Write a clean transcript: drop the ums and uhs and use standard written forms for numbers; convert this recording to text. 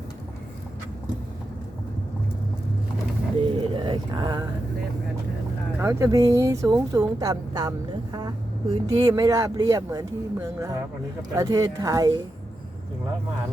นี่เลยค่ะ เขาจะมีสูงสูงต่ำต่ำนะคะ พื้นที่ไม่ราบเรียบเหมือนที่เมืองเรา ครับอันนี้ก็เป็น ประเทศไทย ถึงแล้วมหา